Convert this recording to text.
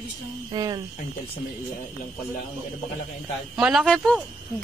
Ayan. Ang tiles na may ilang palang. Gano'n ba kalaki ang tiles? Malaki po.